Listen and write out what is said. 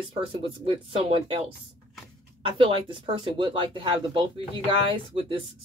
This person was with someone else. I feel like this person would like to have the both of you guys with this.